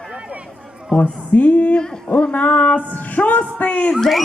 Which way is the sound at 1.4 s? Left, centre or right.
Left.